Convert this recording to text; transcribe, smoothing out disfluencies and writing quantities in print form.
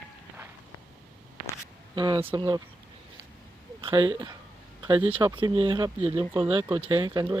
สำหรับ ใครที่ชอบคลิปนี้นะครับ อย่าลืมกดไลค์กดแชร์ให้กันด้วย